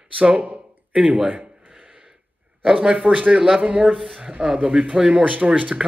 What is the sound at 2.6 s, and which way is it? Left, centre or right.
A man's voice, right.